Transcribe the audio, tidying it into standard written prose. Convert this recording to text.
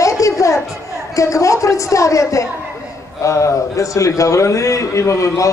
Трети път. Какво представяте? Весели гаврани, имаме.